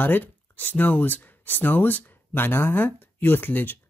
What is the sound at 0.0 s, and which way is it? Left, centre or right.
Speech, left.